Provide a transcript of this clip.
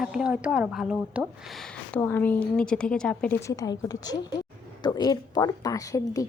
থাকলে হয়তো আরও ভালো হতো। তো আমি নিজে থেকে যা পেরেছি তাই করেছি। তো এরপর পাশের দিক।